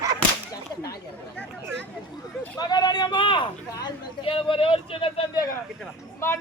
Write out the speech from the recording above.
மகாராணி அம்மா, எனக்கு ஒரே ஒரு சின்ன சந்தேகம்.